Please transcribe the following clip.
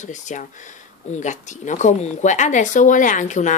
Che sia un gattino. Comunque, adesso vuole anche una.